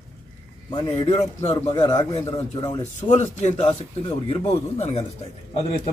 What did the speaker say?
ಮಾನ್ಯ ಯಡಿಯೂರಪ್ಪನವ್ರ ಮಗ ರಾಘವೇಂದ್ರನ ಚುನಾವಣೆ ಸೋಲಿಸಲಿ ಅಂತ ಆಸಕ್ತಿನೂ ಅವ್ರಿಗೆ ಇರಬಹುದು ಅಂತ ನನಗೆ ಅನಿಸ್ತಾ ಇದೆ. ಆದರೆ.